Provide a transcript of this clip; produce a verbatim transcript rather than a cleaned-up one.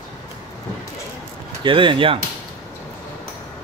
Chế tiền样。